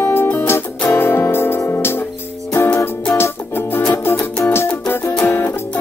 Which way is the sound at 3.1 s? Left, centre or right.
Left.